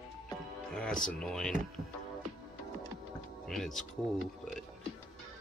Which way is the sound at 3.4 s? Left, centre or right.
Centre.